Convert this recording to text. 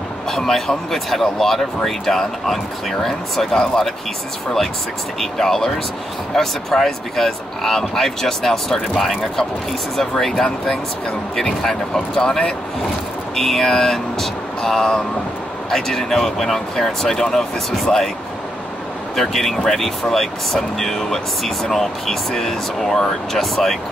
My HomeGoods had a lot of Rae Dunn on clearance, so I got a lot of pieces for like $6 to $8. I was surprised because I've just now started buying a couple pieces of Rae Dunn things because I'm getting kind of hooked on it. And I didn't know it went on clearance, so I don't know if this was like they're getting ready for like some new seasonal pieces or just like